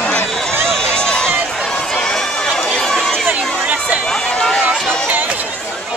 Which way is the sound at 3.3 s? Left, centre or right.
Right.